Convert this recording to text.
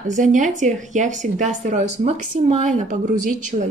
В занятиях я всегда стараюсь максимально погрузить человека.